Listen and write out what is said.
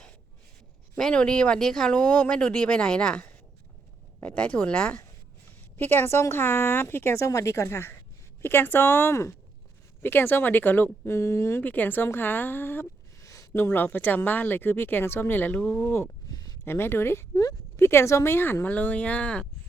แม่หนูดีสวัสดีค่ะลูก แม่หนูดีไปไหนน่ะ ไปใต้ถุนแล้ว พี่แกงส้มครับพี่แกงส้มสวัสดีก่อนค่ะ พี่แกงส้ม พี่แกงส้มสวัสดีก่อนลูกพี่แกงส้มครับหนุ่มหล่อประจำบ้านเลยคือพี่แกงส้มนี่แหละลูกไหนแม่ดูดิพี่แกงส้มไม่หันมาเลยอ่ะ